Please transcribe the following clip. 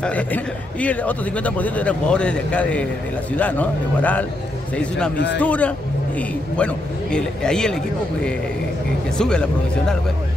Y el otro 50% eran jugadores de acá de la ciudad, ¿no? De Huaral. Se hizo una mistura y bueno, ahí el equipo que sube a la profesional, pues.